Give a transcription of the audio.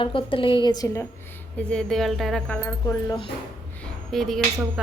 করতে লেগে গেছিলো। এই যে দেওয়ালটা এরা কালার করলো, এইদিকে সব।